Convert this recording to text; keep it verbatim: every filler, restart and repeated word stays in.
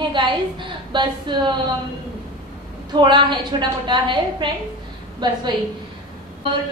है गाइस, बस थोड़ा है, छोटा मोटा है फ्रेंड्स, बस वही। और।